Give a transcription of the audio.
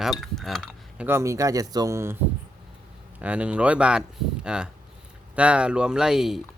ครับ แล้วก็มีค่าจัดส่ง100 บาท ถ้ารวมไล่